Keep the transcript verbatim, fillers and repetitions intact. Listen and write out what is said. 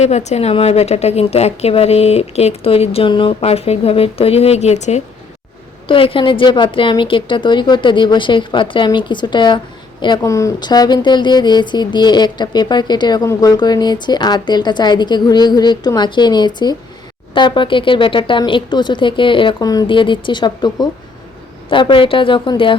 পাচ্ছেন আমার ব্যাটারটা কিন্তু একেবারে কেক তৈরির জন্য পারফেক্টভাবে তৈরি হয়ে গিয়েছে। তো এখানে যে পাত্রে আমি কেকটা তৈরি করতে দিব সেই পাত্রে আমি কিছুটা এরকম সয়াবিন তেল দিয়ে দিয়েছি, দিয়ে একটা পেপার কেটে এরকম গোল করে নিয়েছি আর তেলটা চারিদিকে ঘুরিয়ে ঘুরিয়ে একটু মাখিয়ে নিয়েছি। তারপর কেকের ব্যাটারটা আমি একটু উঁচু থেকে এরকম দিয়ে দিচ্ছি সবটুকু। তারপর এটা যখন দেওয়া